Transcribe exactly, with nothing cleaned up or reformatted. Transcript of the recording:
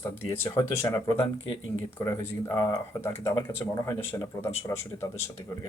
দিয়েছে। হয়তো সেনাপ্রধানকে ইঙ্গিত করা হয়েছে, কিন্তু হয়তো কিন্তু আমার কাছে মনে হয় না সেনাপ্রধান সরাসরি তাদের সাথে করে।